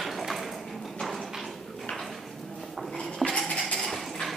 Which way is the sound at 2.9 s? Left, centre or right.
Centre.